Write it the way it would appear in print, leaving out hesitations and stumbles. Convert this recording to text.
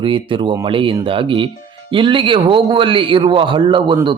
ಸುರಿಯುತ್ತಿರುವ ಮಳೆಯಿಂದಾಗಿ ಇಲ್ಲಿಗೆ ಹೋಗುವಲ್ಲಿ ಇರುವ ಹಳ್ಳವೊಂದು.